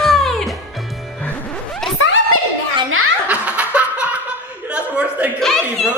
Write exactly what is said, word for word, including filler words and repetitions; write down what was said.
Is that a banana? That's worse than cookie, bro.